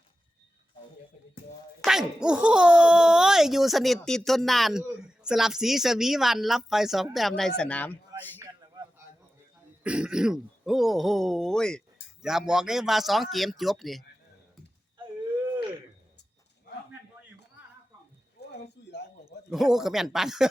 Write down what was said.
ปัง โอ้โห อยู่สนิทติดทนนาน สลับสีฉวีวรรณรับไป 2 แต้มในสนาม โอ้โห อย่าบอกได้ว่าสองเกมจบนี่ โอ้โห ก็แม่นปาน